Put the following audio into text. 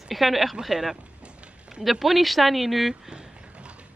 Ik ga nu echt beginnen. De ponies staan hier nu.